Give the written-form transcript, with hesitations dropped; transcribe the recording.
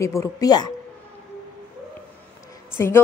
Sehingga